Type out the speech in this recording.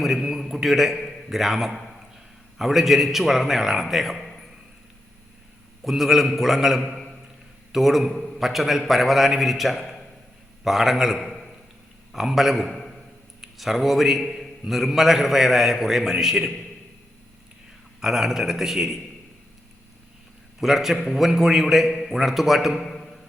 മുരുകൻകുട്ടിയുടെ ഗ്രാമം. അവിടെ ജനിച്ചു വളർന്നയാളാണ് അദ്ദേഹം. കുന്നുകളും കുളങ്ങളും തോടും പച്ചനെൽ പരവതാനി വിരിച്ച പാടങ്ങളും അമ്പലവും സർവോപരി നിർമ്മല ഹൃദയരായ കുറേ മനുഷ്യരും. അതാണ് തടുക്കശ്ശേരി. പുലർച്ചെ പൂവൻകോഴിയുടെ ഉണർത്തുപാട്ടും.